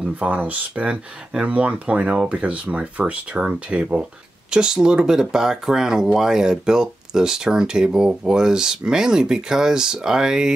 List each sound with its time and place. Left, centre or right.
0.2 s speech: right